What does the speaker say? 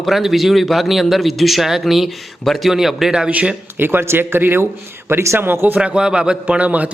ઉપરાંત વીજળી વિભાગની અંદર વિદ્યુત સહાયકની ભરતીઓની અપડેટ આવી છે, એકવાર ચેક કરી લેવું. પરીક્ષા મોકૂફ રાખવા બાબત પણ મહત્વ.